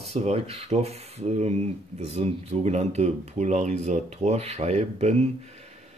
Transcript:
Werkstoff, das sind sogenannte Polarisatorscheiben.